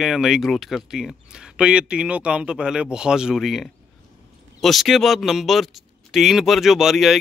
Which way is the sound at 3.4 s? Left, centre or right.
Centre.